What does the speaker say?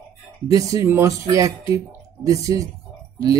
This is most reactive, this is